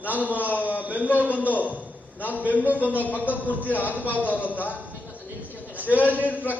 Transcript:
ನಾನು ಬೆಂಗಳೂರು ಬಂದಾಗ ಪಕ್ಕದ ಕುರ್ಚಿ ಆಗಬಾರ್ದು ಅಂತ ಸೇಲ್ ಪ್ರಕಾರ.